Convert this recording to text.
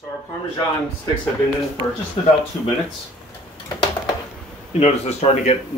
So our Parmesan sticks have been in for just about 2 minutes. You notice they're starting to get